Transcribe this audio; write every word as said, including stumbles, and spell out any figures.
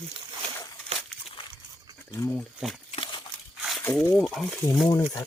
เป็นหมู่เลยจ้ะ โอ้เอาที่หมู่หนึงสัก